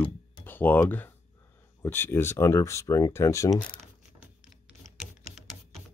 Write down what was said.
Plug, which is under spring tension.